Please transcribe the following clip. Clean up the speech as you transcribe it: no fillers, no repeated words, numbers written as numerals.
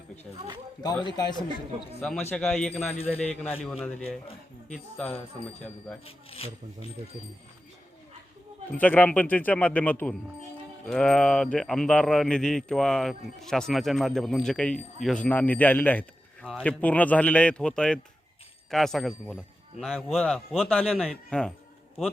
अपेक्षा आहे. गावामध्ये काय समस्या तुमच्या? समस्या काय, एक नाली झाली, एक नाली होणार झाली आहे, हीच समस्या अजून काय. तुमच्या ग्रामपंचायतीच्या माध्यमातून जे आमदार निधी किंवा शासनाच्या माध्यमातून जे काही योजना निधी आलेले आहेत, ते पूर्ण झालेले आहेत, होत आहेत, काय सांगायचं तुम्हाला? नाही, होत आले नाहीत. हां. होत.